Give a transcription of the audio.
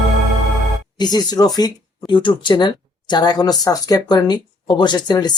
This is Rafiq YouTube channel. যারা এখনো subscribe করেননি, অবশ্যই চ্যানেলটি।